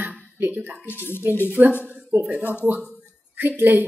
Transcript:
Để cho các cái chính quyền địa phương cũng phải vào cuộc khích lệ.